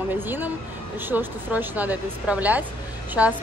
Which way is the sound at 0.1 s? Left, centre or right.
Centre.